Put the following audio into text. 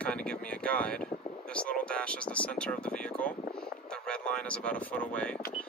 Kind of give me a guide. This little dash is the center of the vehicle. The red line is about a foot away.